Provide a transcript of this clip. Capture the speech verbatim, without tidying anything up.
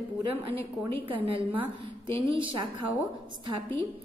પુરમ અને કોડીકાનલમાં તેની શાખાઓ સ્થાપી.